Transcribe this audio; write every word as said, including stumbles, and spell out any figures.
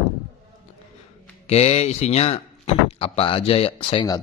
Oke, isinya apa aja ya? Saya nggak.